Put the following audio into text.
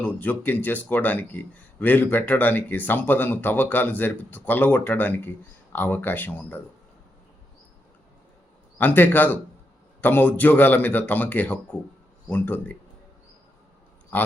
జోక్యం చేసుకోవడానికి, వేలు పెట్టడానికి, సంపదను తవ్వకాలు జరిపి కొల్లగొట్టడానికి అవకాశం ఉండదు. అంతేకాదు, తమ ఉద్యోగాల మీద తమకే హక్కు ఉంటుంది. ఆ